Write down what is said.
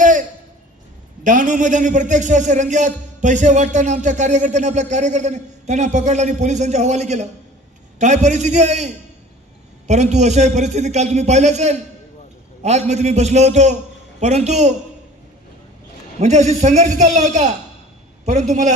डहाणूमध्ये आम्ही प्रत्यक्ष असे रंग्यात पैसे वाटताना आमच्या कार्यकर्त्यांनी, आपल्या कार्यकर्त्यांनी त्यांना पकडलं आणि पोलिसांच्या हवाले केलं. काय परिस्थिती आहे! परंतु अशा परिस्थिती काल तुम्ही पाहिलं असेल, आतमध्ये मी बसलो होतो, परंतु म्हणजे अशी संघर्ष चालला होता, परंतु मला.